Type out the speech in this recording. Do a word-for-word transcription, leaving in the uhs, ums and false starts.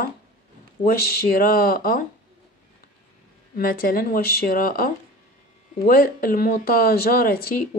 والشراء مثلا والشراء والمتاجرة.